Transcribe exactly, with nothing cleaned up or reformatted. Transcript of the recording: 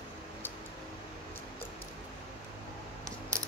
(no speech)